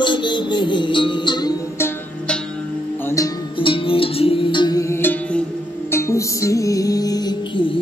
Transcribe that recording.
में अंत में जीत उसी की।